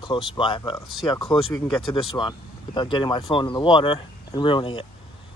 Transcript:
Close by, but let's see how close we can get to this one without getting my phone in the water and ruining it.